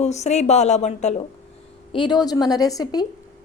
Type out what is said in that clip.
శ్రీబాల వంటలు. ఈరోజు మన రెసిపీ.